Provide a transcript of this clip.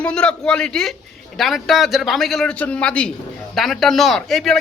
বন্ধুরা কোয়ালিটি, ডানেরটা যেটা বামে গেল হচ্ছে মাদি, ডানেরটা নর। এই পেয়ারটা।